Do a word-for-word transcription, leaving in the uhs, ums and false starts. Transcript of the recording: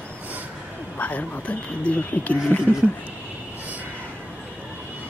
ভাইয়ের মাথায় বুদ্ধি সবসময় কিলবিল কিলবিল।